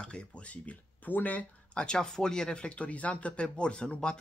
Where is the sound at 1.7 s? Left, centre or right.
Left.